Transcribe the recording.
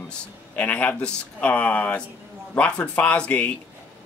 And I have this Rockford Fosgate.